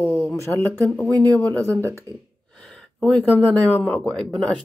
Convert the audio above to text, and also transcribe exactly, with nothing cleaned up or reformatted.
ምሽ ኣለክን እውይ ኒዮ በልኦ ዘን ደቀይ። እውይ ከምዛ ናይ ማማ ጉዐይ ብንኣሽቱ።